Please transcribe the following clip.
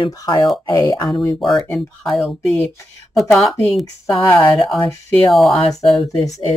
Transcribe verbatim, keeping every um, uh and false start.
In pile A and we were in pile B. But that being said, I feel as though this is